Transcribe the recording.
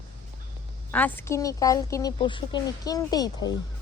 আজ কিনি কাল কিনি পরশু কিনি, কিনতেই থাই।